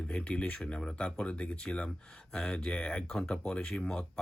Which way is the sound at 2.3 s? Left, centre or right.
Centre.